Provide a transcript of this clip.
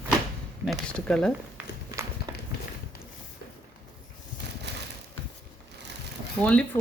Next colour. Only.